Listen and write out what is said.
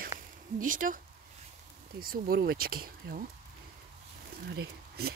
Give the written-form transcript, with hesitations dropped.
Vidíš to? Ty jsou borůvečky, jo? Tady.